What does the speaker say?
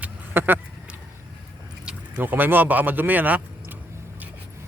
Yung kamay mo, baka madumi yan ha.